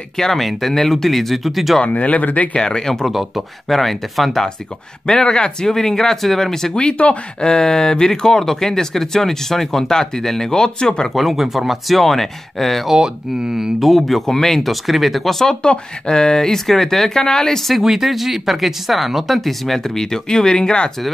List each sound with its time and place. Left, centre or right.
0.2 s speech: centre
1.9 s speech: left
2.5 s speech: left
3.1 s speech: centre
5.0 s speech: centre
6.7 s speech: left
7.4 s speech: centre
11.1 s speech: centre
12.9 s speech: centre
13.7 s speech: centre
15.6 s speech: left
17.8 s speech: centre; by 20.9 s left